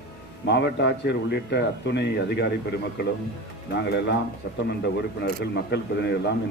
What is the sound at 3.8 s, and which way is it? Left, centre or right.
Speech, left.